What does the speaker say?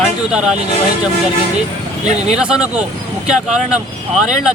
శాంతియుత ర్యాలీ నిర్వహించడం జరిగింది. ఈ నిరసనకు ముఖ్య కారణం 6 ఏళ్ల.